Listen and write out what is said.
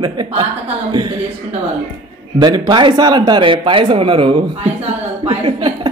పాతకాలంలో చేసుకునే వాళ్ళు. దాన్ని పాయసాలు అంటారే, పాయసం అన్నారు. పాయసాలు కాదు, పాయసమే.